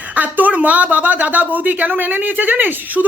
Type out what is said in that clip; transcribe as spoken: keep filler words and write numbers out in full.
আর তোর মা বাবা দাদা বৌদি কেন মেনে নিয়েছে জানিস? শুধু।